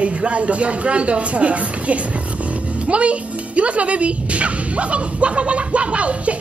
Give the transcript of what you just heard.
Granddaughter. Your granddaughter. Yes. Mommy, you lost my baby. Wow.